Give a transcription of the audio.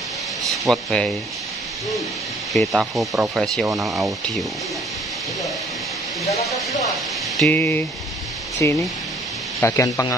Spot by Betavo Profesional Audio. Di sini bagian